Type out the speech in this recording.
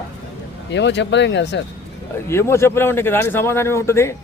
ఏమో చెప్పలేం కదా సార్. ఏమో చెప్పలేమండి, ఇంకా దానికి సమాధానం ఏముంటుంది?